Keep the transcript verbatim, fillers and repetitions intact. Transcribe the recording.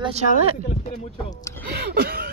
La Charlotte.